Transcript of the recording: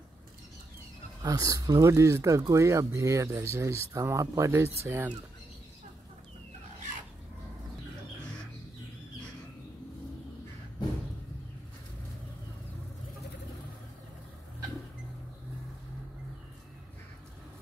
As flores da goiabeira já estão aparecendo.